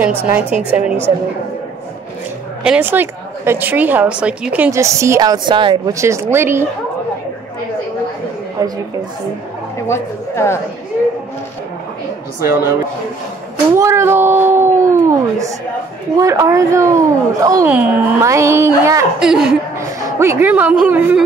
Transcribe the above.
Since 1977. And it's like a tree house, like you can just see outside, which is litty, as you can see. What? Just say on that. What are those? What are those? Oh my God. Wait, Grandma, move.